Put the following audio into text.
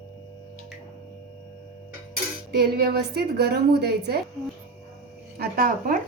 तेल व्यवस्थित गरम होऊ द्यायचंय. आता आपण